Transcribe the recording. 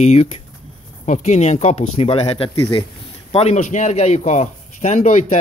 Ott kint ilyen kapuszniba lehetett izé. Pali, most nyergeljük a stendojtert.